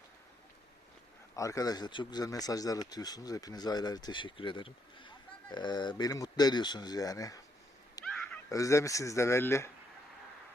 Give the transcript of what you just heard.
Arkadaşlar çok güzel mesajlar atıyorsunuz. Hepinize ayrı ayrı teşekkür ederim. Beni mutlu ediyorsunuz yani. Özlemişsiniz de belli.